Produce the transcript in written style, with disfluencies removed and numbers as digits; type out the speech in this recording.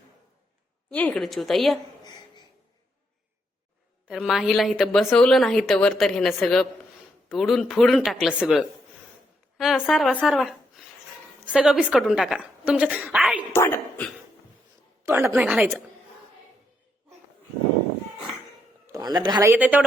ये इकडे चिवता, ये. तर माहीला इथं बसवलं नाही तवर तर ह्यानं सगळं तोडून फोडून टाकलं सगळं. हा, सारवा सारवा, सगळं बिस्कटून टाका तुमच्या. आय, तोंडात तोंडात नाही घालायचं. तोंडात घाला येते तेवढं.